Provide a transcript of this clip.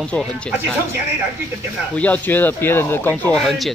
工作很简单，不要觉得别人的工作很简。